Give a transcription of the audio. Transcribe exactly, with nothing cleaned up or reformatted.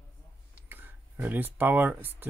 Release power.